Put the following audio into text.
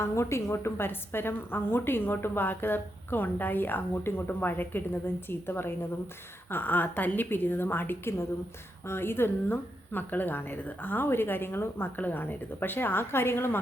അങ്ങോട്ടും ഇങ്ങോട്ടും പരസ്പരം അങ്ങോട്ടും ഇങ്ങോട്ടും വാക്കുതർക്കം ഉണ്ടായി അങ്ങോട്ടും ഇങ്ങോട്ടും വഴക്കിടുന്നതും ചീത്ത പറയുന്നതും തല്ലി പിരിയുന്നതും അടിക്കുന്നതും ഇതൊന്നും മക്കൾ കാണരുത്. ആ ഒരു കാര്യങ്ങൾ മക്കൾ കാണരുത്. പക്ഷേ ആ കാര്യങ്ങൾ.